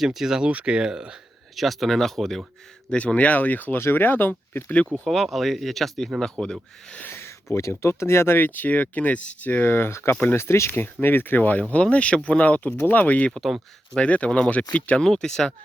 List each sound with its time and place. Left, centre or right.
0.0 s speech: centre
0.4 s speech: centre
1.5 s speech: centre
2.9 s speech: centre
3.8 s speech: left
5.0 s speech: centre
7.0 s a sound: left
7.5 s speech: left
10.7 s speech: left
13.3 s speech: centre
14.0 s speech: centre
15.0 s speech: centre